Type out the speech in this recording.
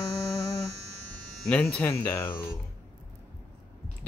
Nintendo.